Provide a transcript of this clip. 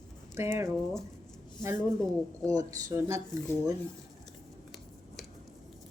Pero, nalulukot. So, not good.